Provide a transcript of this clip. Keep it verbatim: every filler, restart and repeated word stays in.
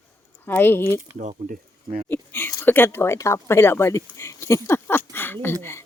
ไอ้อีก ดอกคุณดิแม่ เพิ่นก็ถอยทับไปแล้วบัดนี้